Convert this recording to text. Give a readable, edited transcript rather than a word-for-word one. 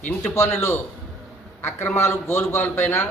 ఇంటి పన్నులు అక్రమాలు గోలుగోలుపైన.